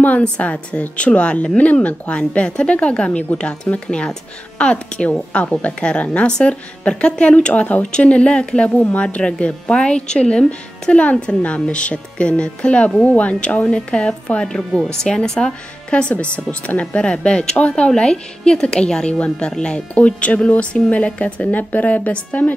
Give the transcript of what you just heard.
ማንሳት ችሏል። ምንም እንኳን በተደጋጋሚ ጉዳት ምክንያት አጥቂው አቡበከር ናስር በርከት ያሉ ጨዋታዎችን ለክለቡ ማድረግ ባይችልም፣ ትላንትና ምሽት ግን ክለቡ ዋንጫውን ከፍ አድርጎ ሲያነሳ ከስብስብ ውስጥ ነበረ። በጨዋታው ላይ የተቀያሪ ወንበር ላይ ቁጭ ብሎ ሲመለከት ነበረ። በስተመ